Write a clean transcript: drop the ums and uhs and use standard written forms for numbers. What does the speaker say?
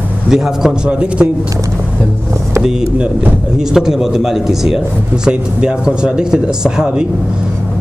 They have contradicted he's talking about the Malikis here. He said they have contradicted a Sahabi.